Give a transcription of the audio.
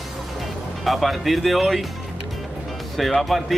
A partir de hoy se va a partir.